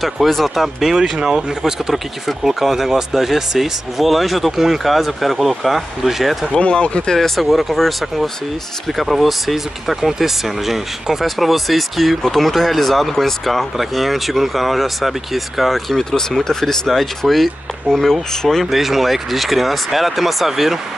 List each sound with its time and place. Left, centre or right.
0.0 s speech: centre
0.6 s speech: centre
0.9 s speech: centre
6.7 s speech: left
7.1 s speech: centre
13.7 s speech: centre
15.9 s speech: centre
18.0 s speech: centre
18.7 s speech: centre